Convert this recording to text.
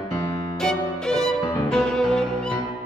(no speech)